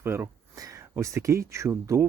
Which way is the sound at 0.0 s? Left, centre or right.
Right.